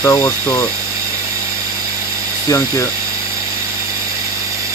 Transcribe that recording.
Того, что стенки.